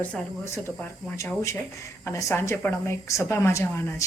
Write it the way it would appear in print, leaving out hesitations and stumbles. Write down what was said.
સારું હશે તો પાર્કમાં જવું છે અને સાંજે પણ અમે એક સભામાં જવાના છીએ.